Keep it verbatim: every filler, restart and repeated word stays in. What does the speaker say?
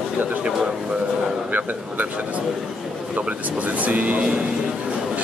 Ja też nie byłem w jak lepszej, w dobrej dyspozycji.